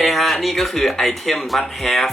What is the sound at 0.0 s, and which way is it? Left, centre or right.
Speech, centre.